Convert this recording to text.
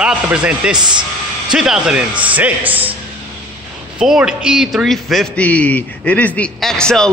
Proud to present this 2006 Ford E350. It is the XL.